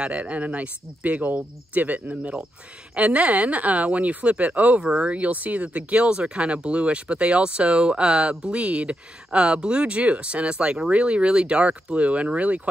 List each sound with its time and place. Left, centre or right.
0.0 s speech: right